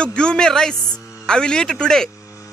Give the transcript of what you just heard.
You give me rice, I will eat today.